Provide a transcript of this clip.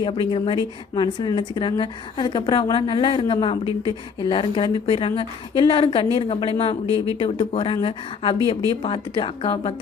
அப்படிங்கிற மாதிரி மனசில் நினச்சிக்கிறாங்க. அதுக்கப்புறம் அவங்களாம் நல்லா இருங்கம்மா அப்படின்ட்டு எல்லாரும் கிளம்பி போயிடுறாங்க. எல்லாரும் கண்ணீர் கம்பளையமாக அப்படியே வீட்டை விட்டு போகிறாங்க. அபி அப்படியே பார்த்துட்டு அக்காவை பார்த்து.